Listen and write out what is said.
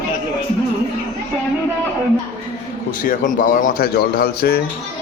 খুশি এখন বাবার মাথায় জল ঢালছে।